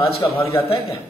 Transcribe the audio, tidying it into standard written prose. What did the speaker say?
5 का भाग जाता है क्या?